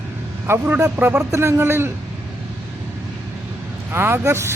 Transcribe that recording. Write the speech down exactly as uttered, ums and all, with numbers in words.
അവരുടെ പ്രവർത്തനങ്ങളിൽ ആകർഷ.